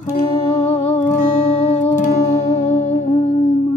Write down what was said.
Home.